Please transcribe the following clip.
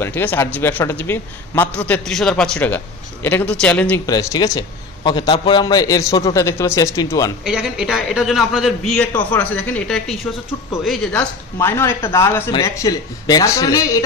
ঠিক আছে? 8 GB 128 GB মাত্র 33,500 টাকা। এটা কিন্তু চ্যালেঞ্জিং প্রাইস, ঠিক আছে? ওকে, তারপরে আমরা এর ছোটটা দেখতে পাচ্ছি S21। এই দেখেন, এটার জন্য আপনাদের বিগ একটা অফার আছে। দেখেন, এটা একটা ইস্যু আছে ছোট্ট, এই যে জাস্ট মাইনর একটা দাগ আছে মানে ব্যাক শেলে, যার কারণে এটা।